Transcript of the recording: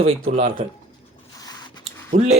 வைத்துள்ளார்கள். உள்ளே.